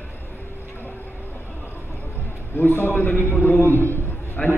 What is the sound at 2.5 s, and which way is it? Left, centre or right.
A man's voice, left.